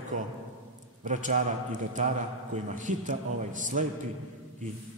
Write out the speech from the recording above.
Vračara i gatara kojima hita ovaj slepi i